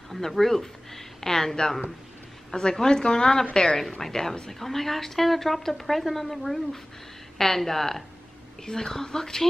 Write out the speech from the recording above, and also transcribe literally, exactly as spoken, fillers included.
On the roof. And um, I was like, what is going on up there? And my dad was like, oh my gosh, Santa dropped a present on the roof. And uh, he's like, oh, look, Jamie.